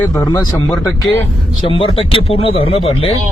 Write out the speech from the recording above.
धरणं 100% 100% पूर्ण धरणं भरले.